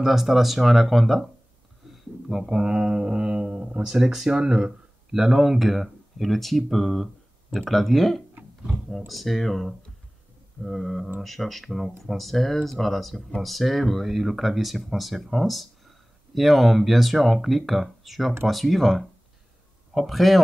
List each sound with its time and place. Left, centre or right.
0.0 s speech: centre